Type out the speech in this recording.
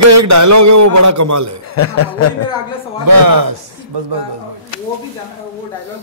एक डायलॉग है, वो बड़ा कमाल है। हाँ, वही मेरा अगला सवाल। बस बस बस बस। वो भी जाना, वो डायलॉग।